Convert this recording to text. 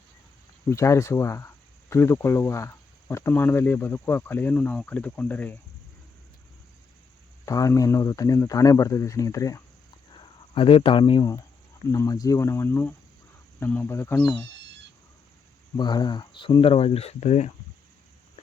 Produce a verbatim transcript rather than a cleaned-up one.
ವಿಚಾರಿಸುವ, ತಿಳಿದುಕೊಳ್ಳುವ, ವರ್ತಮಾನದಲ್ಲಿ ಬದುಕುವ ಕಲೆಯನ್ನು ನಾವು ಕಲಿತುಕೊಂಡರೆ ತಾಳ್ಮೆ ಎನ್ನುವುದು ತನ್ನಿಂದ ತಾನೇ ಬರ್ತದೆ ಸ್ನೇಹಿತರೆ. ಅದೇ ತಾಳ್ಮೆಯು ನಮ್ಮ ಜೀವನವನ್ನು, ನಮ್ಮ ಬದುಕನ್ನು ಬಹಳ ಸುಂದರವಾಗಿರಿಸುತ್ತದೆ.